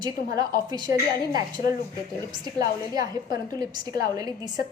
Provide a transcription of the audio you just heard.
जी तुम्हाला ऑफिशियली आणि natural look देते. लिपस्टिक लावलेली आहे, परंतु लिपस्टिक लावलेली दिसत.